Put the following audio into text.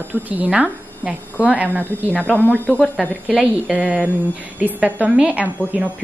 Tutina, ecco, è una tutina però molto corta perché lei rispetto a me è un pochino più